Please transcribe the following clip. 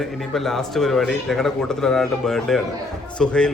ഇനിയിപ്പോൾ ലാസ്റ്റ് പരിപാടി, ഞങ്ങളുടെ കൂട്ടത്തിൽ ഒരാളുടെ ബർത്ത്ഡേ ആണ്, സുഹൈൽ.